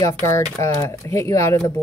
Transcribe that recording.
Off guard, hit you out of the blue.